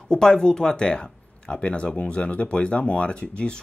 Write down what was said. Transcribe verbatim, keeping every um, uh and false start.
O pai voltou à Terra, apenas alguns anos depois da morte de